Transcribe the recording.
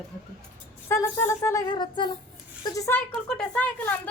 होती. चला चला चला, घरात चला. तुझी सायकल कुठे? सायकल आण.